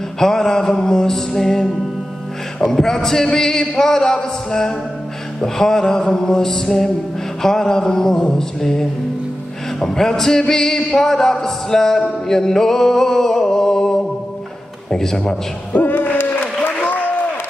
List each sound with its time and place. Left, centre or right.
0.2 s music: centre
2.7 s a man's voice: centre
12.3 s music: centre
14.9 s a man's voice: centre
15.7 s a sound: left